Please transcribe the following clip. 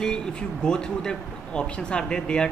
If you go through the options are there, they are.